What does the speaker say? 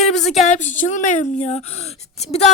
Yerimize gelmiş canım evim ya. Bir daha.